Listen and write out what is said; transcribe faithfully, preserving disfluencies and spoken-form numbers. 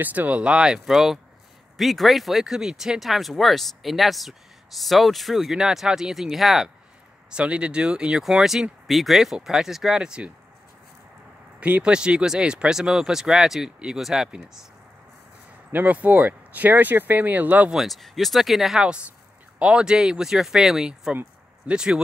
You're still alive, bro. Be grateful. It could be ten times worse. And that's so true. You're not entitled to anything you have. Something to do in your quarantine, be grateful. Practice gratitude. P plus G equals A is present moment plus gratitude equals happiness. Number four, cherish your family and loved ones. You're stuck in the house all day with your family from literally